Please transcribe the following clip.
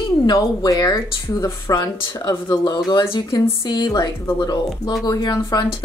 No wear to the front of the logo, as you can see, like the little logo here on the front.